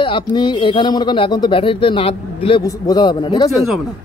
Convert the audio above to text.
আপনি এখানে মনে করেন এখন তো ব্যাটারিতে না দিলে বোঝা যাবে না, ঠিক আছে? চেঞ্জ হবে না।